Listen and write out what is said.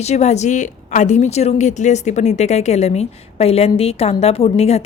भाजी आधी मी चिरून घेतली असती, पण इथे काय केलं मी, पहिल्यांदी कांदा फोडणी घातली.